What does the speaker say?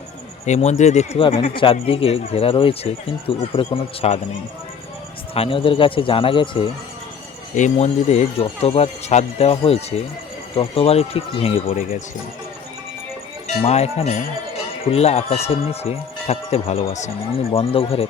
এই মন্দিরে দেখতে পাবেন চারদিকে ঘেরা রয়েছে, কিন্তু উপরে কোনো ছাদ নেই। স্থানীয়দের কাছে জানা গেছে এই মন্দিরে যতবার ছাদ দেওয়া হয়েছে ততবারই ঠিক ভেঙে পড়ে গেছে। মা এখানে খোলা আকাশের নিচে থাকতে ভালোবাসেন, উনি বন্ধ ঘরে।